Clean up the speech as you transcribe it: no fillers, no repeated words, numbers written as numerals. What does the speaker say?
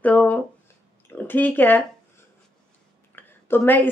तो ठीक है, तो मैं।